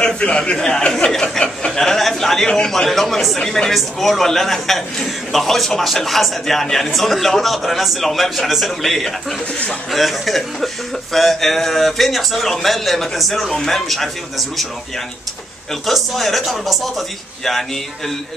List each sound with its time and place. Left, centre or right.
0.0 s a man's voice: centre
1.4 s chuckle: left
1.8 s a man's voice: centre
3.3 s a man's voice: centre
15.9 s a man's voice: centre